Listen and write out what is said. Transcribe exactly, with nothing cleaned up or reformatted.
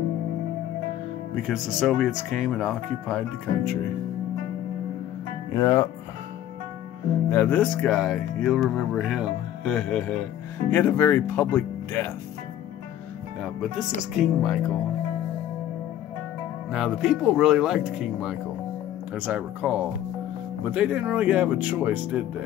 Because the Soviets came and occupied the country. Yeah. Now this guy, you'll remember him. He had a very public death. Yeah, but this is King Michael. Now the people really liked King Michael, as I recall. But they didn't really have a choice, did they?